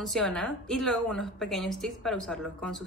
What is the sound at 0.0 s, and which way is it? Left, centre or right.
A woman's voice, centre.